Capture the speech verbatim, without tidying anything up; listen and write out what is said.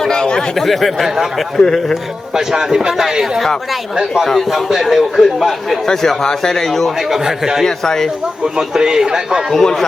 เราได้รับ ประชาธิปไตย ครับ และความยุติธรรมได้เร็วขึ้นมากขึ้น ใส่เสื้อผ้าใส่ได้อยู่ ให้กำลังใจ เนี่ยใส่ คุณมนตรีและครอบครัว ผมมน